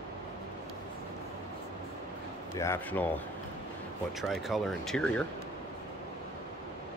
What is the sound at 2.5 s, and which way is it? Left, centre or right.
Speech, centre.